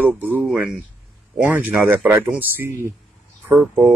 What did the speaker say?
Blue, and orange and all that, but I don't see purple.